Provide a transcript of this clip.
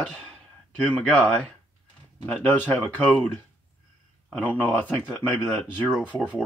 To my guy, and that does have a code. I don't know, I think that maybe that 044.